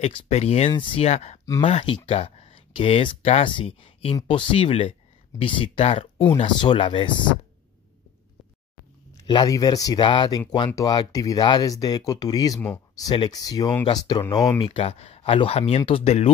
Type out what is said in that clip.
experiencia mágica que es casi imposible visitar una sola vez. La diversidad en cuanto a actividades de ecoturismo, selección gastronómica, alojamientos de lujo.